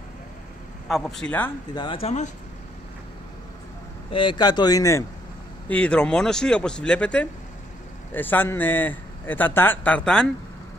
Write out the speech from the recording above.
Από ψηλά την ταράτσα μας. Κάτω είναι η υδρομόνωση, όπως τη βλέπετε, σαν ταρτάν.